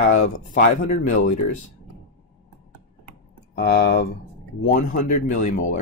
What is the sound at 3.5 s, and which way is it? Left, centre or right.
Speech, left.